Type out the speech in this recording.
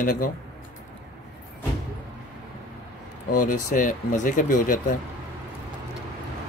लगा हूँ और इससे मज़े का भी हो जाता है।